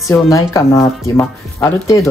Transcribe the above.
要ないかなっていう、ある程度。